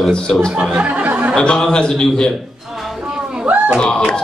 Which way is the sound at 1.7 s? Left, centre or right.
Left.